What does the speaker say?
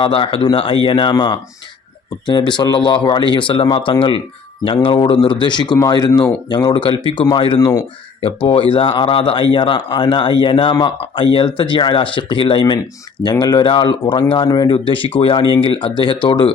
അഹദുന അയ്യനാമ, മുത്തുനബി സല്ലല്ലാഹു അലൈഹി വസല്ലമ തങ്ങൾ ഞങ്ങളോട് നിർദ്ദേശിക്കുമായിരുന്നു, ഞങ്ങളോട് കൽപ്പിക്കുമായിരുന്നു. എപ്പോ? ഇദാ അറാദ അയ്യറ അന അയ്യനാമ അയ്യൽതജി അലാ ഷിഖ്ഹിൽ ഐമൻ, ഞങ്ങൾ ഒരാൾ ഉറങ്ങാൻ വേണ്ടി ഉദ്ദേശിക്കുകയാണ് എങ്കിൽ അദ്ദേഹത്തോട്.